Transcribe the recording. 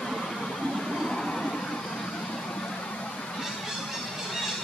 (no speech)